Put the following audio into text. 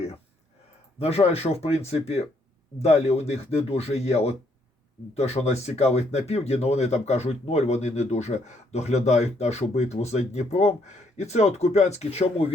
На жаль, що в принципі далі у них не дуже є от те, що нас цікавить на півдні, але вони там кажуть ноль, вони не дуже доглядають нашу битву за Дніпром. І це от Куп'янський, чому